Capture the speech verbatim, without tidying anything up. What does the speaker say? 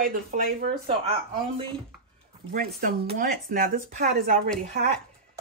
The flavor, so I only rinse them once. Now this pot is already hot.